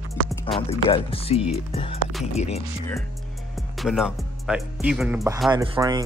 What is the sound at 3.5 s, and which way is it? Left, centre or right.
Speech, centre.